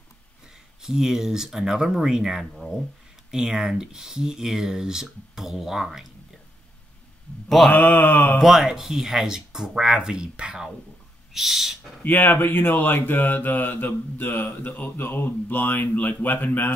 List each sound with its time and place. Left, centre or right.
0.8 s speech: centre
7.4 s mantra: centre
7.7 s speech: left
8.4 s speech: centre
11.3 s owl: centre
12.0 s speech: left